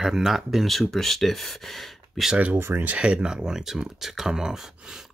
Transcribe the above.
Have not been super stiff, besides Wolverine's head not wanting to come off.